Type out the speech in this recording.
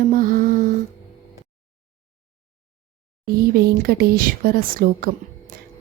నమః. శ్రీ వెంకటేశ్వర శ్లోకం.